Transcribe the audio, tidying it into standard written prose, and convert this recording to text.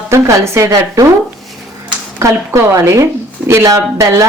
మొత్తం కలిసేటట్టు కలుపుకోవాలి. ఇలా బెల్లం.